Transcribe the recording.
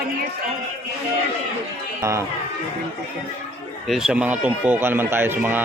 Dito sa mga tumpukan naman tayo sa mga